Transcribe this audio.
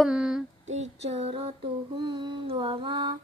Tijaratuhum wa ma.